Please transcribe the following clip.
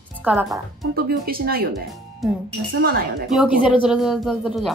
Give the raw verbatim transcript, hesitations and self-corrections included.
ふつかだから。ほんと病気しないよね。うん。休まないよね。病気ゼロゼロゼロゼロゼロじゃん。